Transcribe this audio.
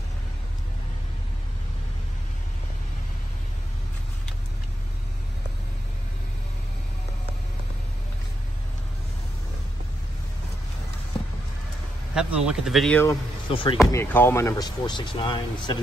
Have a look at the video. Feel free to give me a call. My number is 469-7.